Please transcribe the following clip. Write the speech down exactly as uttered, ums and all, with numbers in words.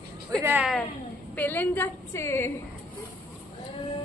ওই দেখ, প্লেন যাচ্ছে।